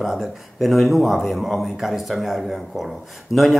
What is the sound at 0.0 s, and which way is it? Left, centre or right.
Speech, centre.